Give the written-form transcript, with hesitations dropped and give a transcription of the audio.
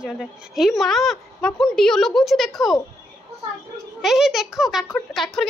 ହେଇ ମା, ବାପୁନ ଡିଓ ଲଗାଉଛୁ ଦେଖ। ହେଇ ହେଇ ଦେଖ, କାଖରେ।